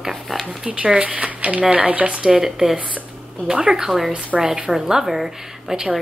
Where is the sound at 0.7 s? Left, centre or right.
Right.